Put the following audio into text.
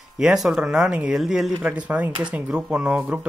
ஏன் சொல்கிறேன்னா, நீங்கள் எழுதி எழுதி ப்ராக்டிஸ் பண்ணால் இன்கேஸ் நீங்கள் குரூப் 1 குரூப் 2.